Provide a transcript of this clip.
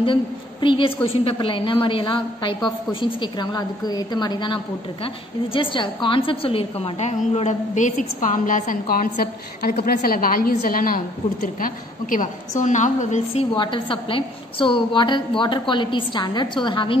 வந்து previous question பேப்பரில் என்ன மாதிரியெல்லாம் type of questions கேட்குறாங்களோ அதுக்கு ஏற்ற மாதிரி தான் நான் போட்டிருக்கேன். இது ஜஸ்ட் கான்செப்ட் சொல்லியிருக்க மாட்டேன், உங்களோட basics formulas and concept, அதுக்கப்புறம் சில வேல்யூஸ் எல்லாம் நான் கொடுத்துருக்கேன். ஓகேவா? So now will see water supply. So water quality standard. So having